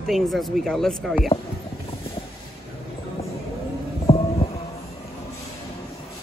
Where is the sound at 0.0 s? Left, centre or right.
Centre.